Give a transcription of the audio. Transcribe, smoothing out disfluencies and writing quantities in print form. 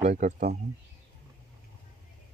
Apply करता हूँ।